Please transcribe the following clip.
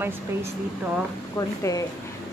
May space dito, konti.